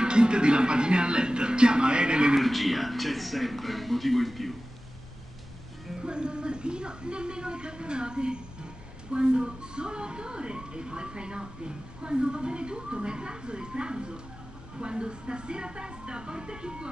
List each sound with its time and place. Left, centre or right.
0.0 s speech: right
2.4 s speech: centre
6.0 s speech: right